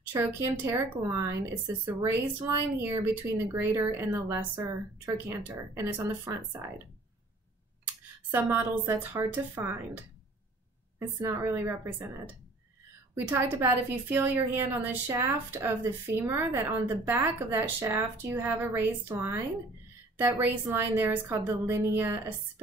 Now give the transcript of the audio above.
Trochanteric line. It's this raised line here between the greater and the lesser trochanter, and it's on the front side. Some models that's hard to find. It's not really represented. We talked about if you feel your hand on the shaft of the femur, that on the back of that shaft you have a raised line. That raised line there is called the linea aspera.